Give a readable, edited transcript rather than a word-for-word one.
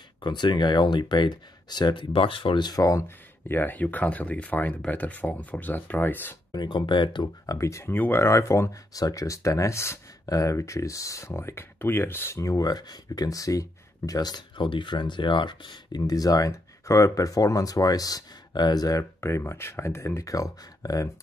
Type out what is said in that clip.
Considering I only paid 30 bucks for this phone, yeah, you can't really find a better phone for that price. When you compare to a bit newer iPhone, such as XS, which is like 2 years newer, you can see just how different they are in design. However, performance-wise, they're pretty much identical.